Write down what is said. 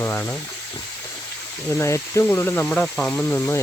പിന്നെ ഏറ്റവും കൂടുതൽ നമ്മുടെ ഫാമിൽ നിന്ന്.